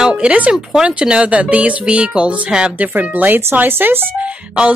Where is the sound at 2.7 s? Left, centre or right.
Right.